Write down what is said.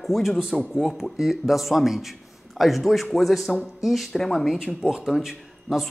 Cuide do seu corpo e da sua mente. As duas coisas são extremamente importantes na sua